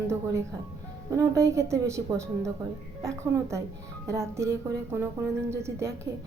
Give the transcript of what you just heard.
করে খায়, মানে ওটাই খেতে বেশি পছন্দ করে। এখনও তাই, রাত্রিরে করে কোনো কোনো দিন যদি দেখে।